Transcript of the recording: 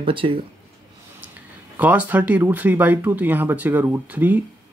बचेगा। Cos 30 √3/2, तो यहाँ बचेगा √3।